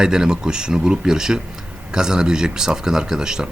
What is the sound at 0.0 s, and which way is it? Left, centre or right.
Speech, centre.